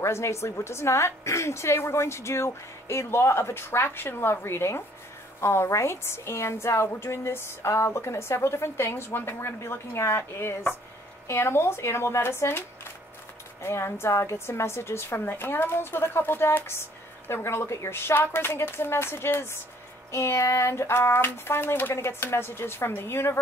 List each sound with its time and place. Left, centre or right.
0.0 s a woman's voice: left
21.9 s a woman's voice: left